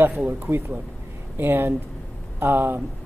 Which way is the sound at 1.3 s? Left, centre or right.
Right.